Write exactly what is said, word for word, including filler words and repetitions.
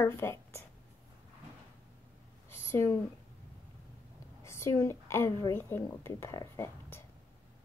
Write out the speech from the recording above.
Perfect. Soon, soon everything will be perfect.